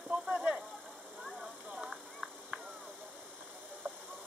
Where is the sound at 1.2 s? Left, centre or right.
Centre.